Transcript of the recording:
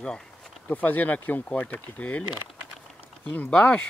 Ó. Tô fazendo aqui um corte aqui dele, ó. Embaixo.